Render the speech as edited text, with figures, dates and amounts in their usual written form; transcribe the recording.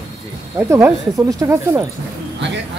তাই তো ভাই, 46 টাকা হচ্ছে না?